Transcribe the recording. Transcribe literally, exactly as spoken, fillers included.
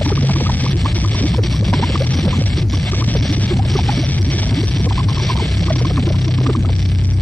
(no speech)